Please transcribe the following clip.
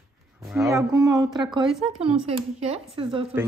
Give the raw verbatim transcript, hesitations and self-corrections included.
Uau. E alguma outra coisa que eu não sei o que que é. Esses outros.